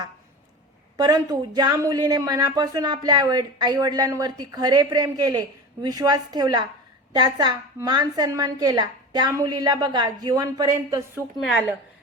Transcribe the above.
परंतु ज्या मुलीने मनापासून आपल्या आईवडिलांवरती खरे प्रेम केले, विश्वास ठेवला, त्याचा मान सन्मान केला, त्या मुलीला बघा जीवनपर्यंत सुख मिळालं.